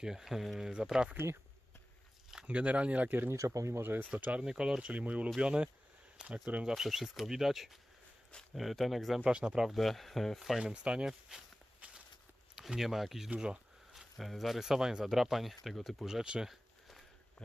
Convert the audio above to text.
Zaprawki. Generalnie lakierniczo, pomimo że jest to czarny kolor, czyli mój ulubiony, na którym zawsze wszystko widać, ten egzemplarz naprawdę w fajnym stanie. Nie ma jakichś dużo zarysowań, zadrapań, tego typu rzeczy.